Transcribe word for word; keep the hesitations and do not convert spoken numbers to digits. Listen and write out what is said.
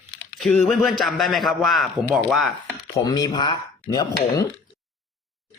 คือเพื่อนๆจำได้ไหมครับว่า ผมบอกว่าผมมีพระเนื้อผง